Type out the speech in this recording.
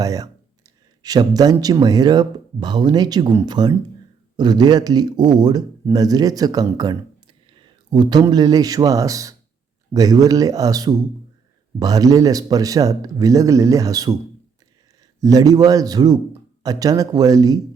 काया. शब्दांची महिरप, भावनेची गुंफण, हृदयातली ओढ, नजरेचं कंकण. उथंबलेले श्वास, गहिवरले आसू, भारलेल्या स्पर्शात विलगलेले हसू. लडीवाळ झुळूक अचानक वळली.